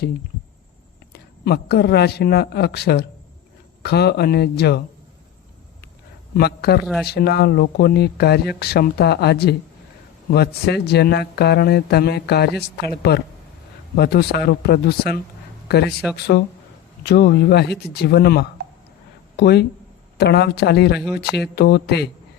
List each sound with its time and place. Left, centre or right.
1.1 s speech: left
6.3 s speech: left
15.9 s speech: centre
16.1 s speech: left